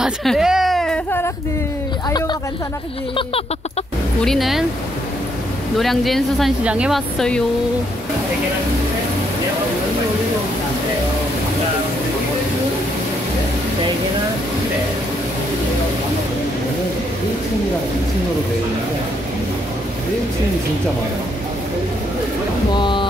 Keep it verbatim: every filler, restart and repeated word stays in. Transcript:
예, 산낙지. Ayo makan 산낙지. 우리는 노량진 수산시장에 왔어요. 일 층이랑 이 층으로 되어 있는데 일 층이 진짜 많아요. 와.